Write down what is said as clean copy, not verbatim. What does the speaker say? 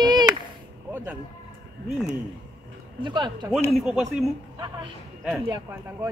Ngoja nini? Nilikuwa nakutafuta. Uone niko kwa simu? Ah, ah. Tulia kwanza, ngoja.